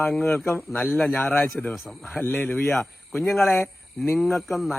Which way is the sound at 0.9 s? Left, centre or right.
Centre.